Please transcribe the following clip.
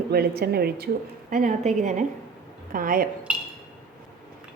വെളിച്ചെണ്ണ ഒഴിച്ചു. അതിനകത്തേക്ക് ഞാൻ കായം.